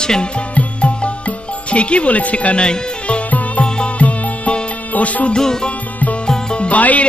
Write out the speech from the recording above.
ঠিকই বলেছে কানাই, ও শুধু বাইরে।